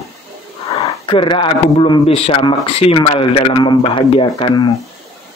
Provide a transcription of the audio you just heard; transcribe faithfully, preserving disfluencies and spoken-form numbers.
Karena aku belum bisa maksimal dalam membahagiakanmu.